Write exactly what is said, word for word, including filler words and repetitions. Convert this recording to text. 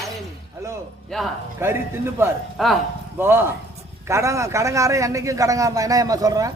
Hello. யா. கறி தின்னுப்பாரு. ஆ. இப்போ கடன் கடங்காரன் என்னைக்கும் கடங்காரன் தான். என்ன ஏம்மா சொல்றேன்?